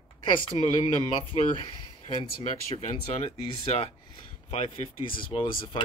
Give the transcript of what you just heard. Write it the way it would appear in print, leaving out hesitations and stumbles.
Custom aluminum muffler and some extra vents on it. These 550s as well as the